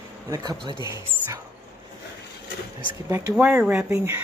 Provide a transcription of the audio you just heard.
in a couple of days. So let's get back to wire wrapping.